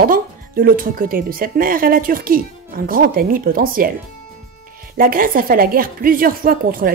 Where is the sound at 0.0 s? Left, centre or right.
Right.